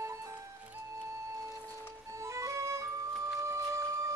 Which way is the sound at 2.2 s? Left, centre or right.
Right.